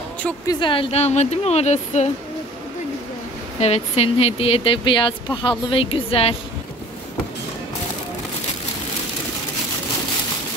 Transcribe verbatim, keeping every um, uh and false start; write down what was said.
Çok güzeldi ama değil mi orası? Evet, bu da güzel. Evet, senin hediye de biraz pahalı ve güzel.